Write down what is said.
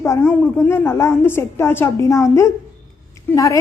பாருங்கள், உங்களுக்கு வந்து நல்லா வந்து செட் ஆச்சு அப்படின்னா வந்து நிறைய.